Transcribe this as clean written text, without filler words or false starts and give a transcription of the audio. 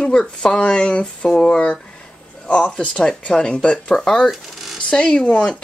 Would work fine for office type cutting, but for art, say you want